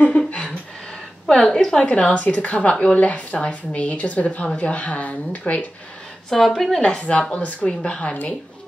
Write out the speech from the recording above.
Well, if I could ask you to cover up your left eye for me, just with the palm of your hand, great. So I'll bring the letters up on the screen behind me.